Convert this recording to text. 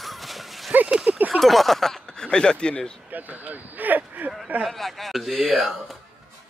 Toma, ahí la tienes. Día.